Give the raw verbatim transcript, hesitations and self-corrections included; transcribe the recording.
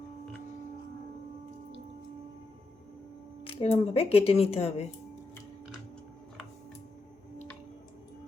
এরমভাবে কেটে নিতে হবে।